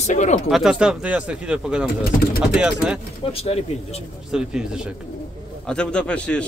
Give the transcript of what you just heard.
Tego roku. A te jasne, chwilę pogadam zaraz. A te jasne? Po 4,5 dyszek. 4,5 dyszek. A te Budapeszty jeszcze.